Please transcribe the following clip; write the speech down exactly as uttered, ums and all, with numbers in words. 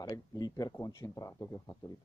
L'iperconcentrato che ho fatto lì.